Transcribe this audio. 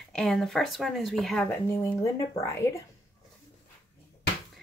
And the first one is we have New England Bride.